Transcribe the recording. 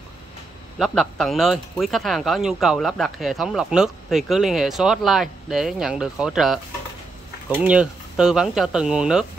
Lắp đặt tận nơi. Quý khách hàng có nhu cầu lắp đặt hệ thống lọc nước thì cứ liên hệ số hotline để nhận được hỗ trợ cũng như tư vấn cho từng nguồn nước.